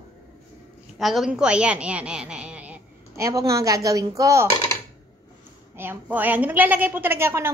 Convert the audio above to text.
Gagawin ko, ayan, ayan, ayan, ayan, ayan. Ayan po nga gagawin ko. Ayan po, ayan. Naglalagay po talaga ako ng